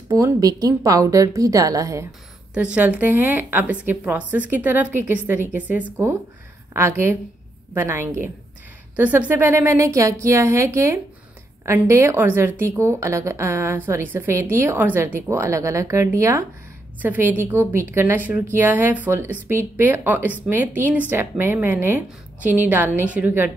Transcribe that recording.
Spoon baking powder भी डाला है। तो चलते हैं अब इसके प्रोसेस की तरफ कि किस तरीके से इसको आगे बनाएंगे। तो सबसे पहले मैंने क्या किया है कि अंडे और जर्दी को अलग, सॉरी सफ़ेदी और जर्दी को अलग अलग कर दिया। सफ़ेदी को बीट करना शुरू किया है फुल स्पीड पे और इसमें 3 स्टेप में मैंने चीनी डालनी शुरू कर।